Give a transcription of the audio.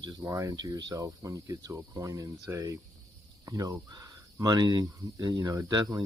Just lying to yourself when you get to a point and say, you know, money, you know, it definitely